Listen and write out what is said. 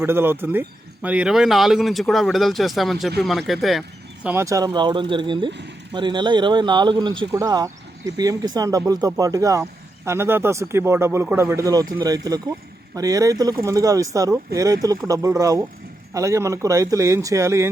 విడుదలవుతుంది. మరి 24 నుంచి కూడా విడుదల చేస్తామని చెప్పి మనకైతే సమాచారం రావడం జరిగింది. మరి ఈ నెల 24 నుంచి కూడా ఈ పిఎం కిసాన్ డబ్బులతో పాటుగా అన్నదాత సుఖీభవ డబ్బులు కూడా విడుదలవుతుంది రైతులకు. మరి ఏ రైతులకు ముందుగా ఇస్తారు, ఏ రైతులకు డబ్బులు రావు, అలాగే మనకు రైతులు ఏం చేయాలి, ఏం